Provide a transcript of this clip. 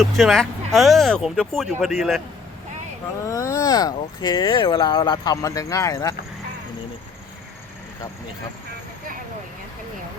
ใช่ไหมเออ ผมจะพูดอยู่พอดีเลย ใช่ โอเค เวลาทำมันจะง่ายนะ นี่นี่นี่ครับนี่ครับ ทานมันก็อร่อยไงข้าวเหนียว